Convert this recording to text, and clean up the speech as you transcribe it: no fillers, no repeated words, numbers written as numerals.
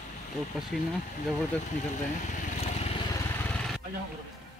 तो पसीना ज़बरदस्त निकल रहे हैं।